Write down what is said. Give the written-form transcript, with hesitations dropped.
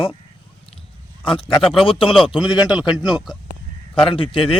గత ప్రభుత్వంలో 9 గంటలు కంటిన్యూ కరెంటు ఇచ్చేది.